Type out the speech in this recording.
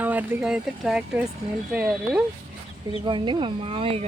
మరిదిగా అయితే ట్రాక్టర్ వేసుకుని వెళ్ళిపోయారు. ఇదిగోండి మా మామయ్య.